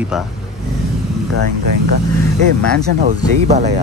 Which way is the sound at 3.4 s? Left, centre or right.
Centre.